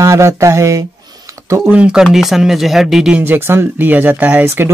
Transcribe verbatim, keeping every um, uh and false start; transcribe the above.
रहता है, तो उन कंडीशन में जो है डीडी इंजेक्शन लिया जाता है। इसके।